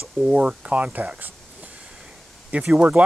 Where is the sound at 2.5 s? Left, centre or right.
Right.